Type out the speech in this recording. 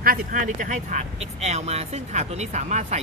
55 ลิตรจะให้ถาด XL มา ซึ่งถาดตัวนี้สามารถใส่